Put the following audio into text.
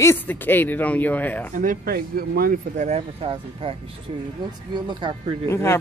Sophisticated on your hair. And they paid good money for that advertising package too. It looks good. Look how pretty it is. Look how